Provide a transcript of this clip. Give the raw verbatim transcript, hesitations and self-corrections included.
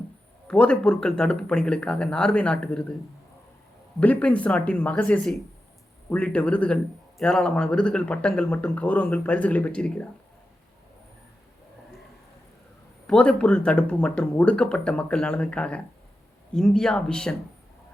போதைப் பொருட்கள் தடுப்பு பணிகளுக்காக நார்வே நாட்டு விருது, பிலிப்பைன்ஸ் நாட்டின் மகசேசே உள்ளிட்ட விருதுகள், ஏராளமான விருதுகள், பட்டங்கள் மற்றும் கௌரவங்கள், பரிசுகளை பெற்றிருக்கிறார். போதைப்பொருள் தடுப்பு மற்றும் ஒடுக்கப்பட்ட மக்கள் நலனுக்காக இந்தியா விஷன்.